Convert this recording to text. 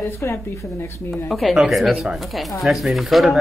It's gonna have to be for the next meeting, I think. Okay, next meeting, Okay, that's fine. okay. Next meeting, Code of